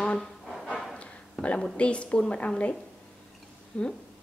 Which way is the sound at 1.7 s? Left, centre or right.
Left.